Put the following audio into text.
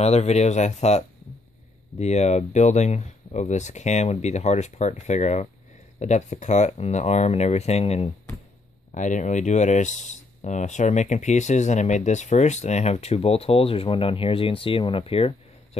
Other videos, I thought the building of this cam would be the hardest part to figure out. The depth of cut and the arm and everything, and I didn't really do it. I just started making pieces, and I made this first, and I have two bolt holes. There's one down here, as you can see, and one up here. So